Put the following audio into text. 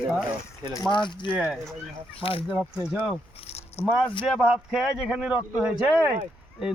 মাছ দিয়ে। মাছ দিয়ে ভাত খেয়েছো? মাছ দিয়ে ভাত খেয়ে যেখানে রক্ত হয়েছে। এই।